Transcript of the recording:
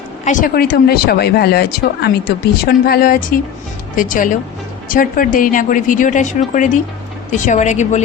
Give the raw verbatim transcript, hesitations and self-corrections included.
আশা করি তোমরা সবাই ভালো আছো, আমি তো ভীষণ ভালো আছি। তো চলো ঝটপট দেরি না করে ভিডিওটা শুরু করে দিই। তো সবার আগে বলে